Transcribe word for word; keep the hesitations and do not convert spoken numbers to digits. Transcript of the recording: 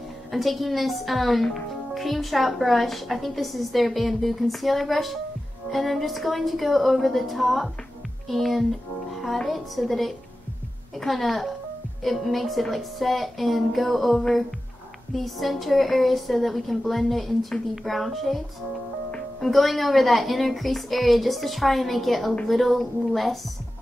I'm taking this um, Creme Shop brush. I think this is their bamboo concealer brush, and I'm just going to go over the top and pat it so that it it kind of it makes it like set, and go over the center area so that we can blend it into the brown shades. I'm going over that inner crease area just to try and make it a little less.